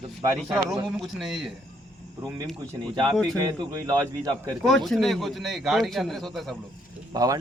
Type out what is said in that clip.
बारिश दूसरा रूम वूम कुछ नहीं है। रूम भी कुछ नहीं, जहाँ पे गए तो कोई लॉज बीज आप करते? कुछ नहीं, कुछ नहीं, गाड़ी के अंदर सोता है सब लोग। भावांनो.